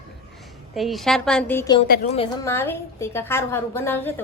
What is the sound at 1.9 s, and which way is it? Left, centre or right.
Speech, left.